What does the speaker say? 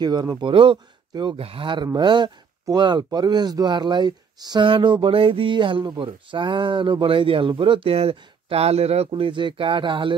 के गर्नु पर्यो, त्यो घारमा प्वाल प्रवेशद्वारलाई सानो बनाइदिइहाल्नु पर्यो, सानो बनाइदिइहाल्नु पर्यो। त्यहाँ टालेर कुनै चाहिँ काठ हालेर।